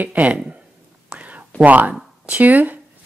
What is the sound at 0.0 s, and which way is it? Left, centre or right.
Speech, right.